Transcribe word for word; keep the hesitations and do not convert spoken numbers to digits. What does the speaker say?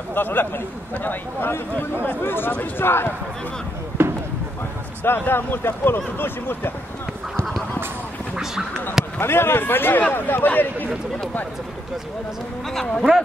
Da, da, Mustea acolo, se duce Mustea. Valeriu, Valeriu, da, Valeriu.